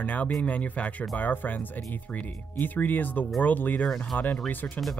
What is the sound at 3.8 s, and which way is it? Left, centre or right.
Speech, centre.